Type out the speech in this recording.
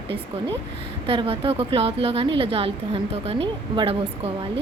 పెట్టేసుకొని తర్వాత ఒక క్లాత్లో కానీ ఇలా జాలి సహాయంతో కానీ వడబోసుకోవాలి.